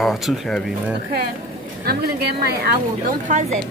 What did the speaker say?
Oh, too heavy, man. Okay, I'm going to get my owl. Don't pause it.